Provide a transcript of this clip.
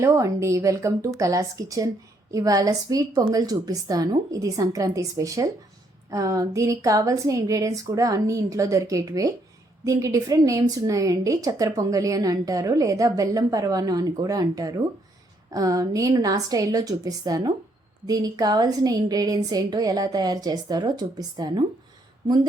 Hello అండి, welcome to Kala's kitchen. ఇవాళ sweet pongal చూపిస్తాను. ఇది సంక్రాంతి స్పెషల్. దీనికి కావాల్సిన ఇంగ్రీడియంట్స్ కూడా అన్నీ ఇంట్లో దొరికేటివే. దీనికి డిఫరెంట్ నేమ్స్ ఉన్నాయండి. చక్కెర పొంగలి అని అంటారు, లేదా బెల్లం పరవాన్నం అని కూడా అంటారు. నేను నా స్టైల్లో చూపిస్తాను. దీనికి కావాల్సిన ఇంగ్రీడియంట్స్ ఏంటో, ఎలా తయారు చేస్తారో చూపిస్తాను. ముందు.